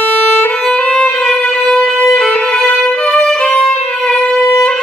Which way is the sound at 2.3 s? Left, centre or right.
Centre.